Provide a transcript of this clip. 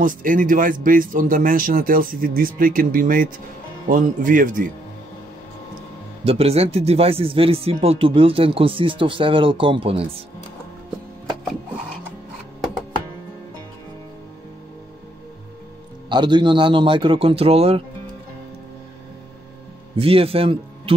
Almost any device based on dimensioned LCD display can be made on VFD. The presented device is very simple to build and consists of several components. Arduino Nano microcontroller, VFM